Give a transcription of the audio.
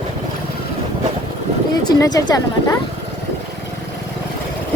ఇది చిన్న చర్చ్ అన్నమాట.